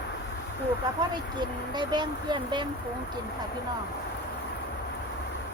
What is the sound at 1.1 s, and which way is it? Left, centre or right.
Speech, centre.